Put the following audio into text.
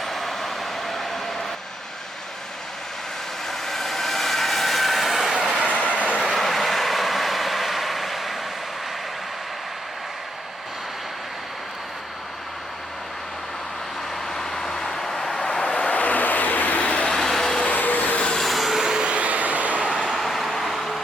(no speech)